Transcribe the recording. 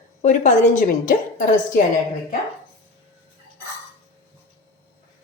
ഒരു 15 minute rest ചെയ്യാനായിട്ട് വെക്കാം.